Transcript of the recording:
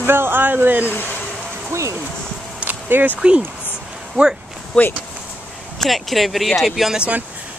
Roosevelt Island, Queens. There's Queens. Wait. Can I videotape you on this one?